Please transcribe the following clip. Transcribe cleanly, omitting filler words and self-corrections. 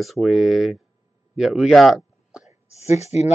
This way. Yeah, we got 69.